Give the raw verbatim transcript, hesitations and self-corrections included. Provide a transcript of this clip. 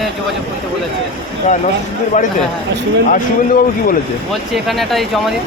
যোগাযোগ করতে বলেছে। হ্যাঁ, নওশাদ সিদ্দিকীর বাড়িতে। আর শুভেন্দুবাবু কি বলেছে? বলছে এখানে একটা এই জমা দিতে।